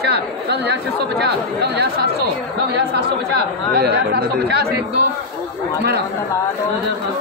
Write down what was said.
10,650, 10,700, 10,750, 10,750, एक दो हमारा।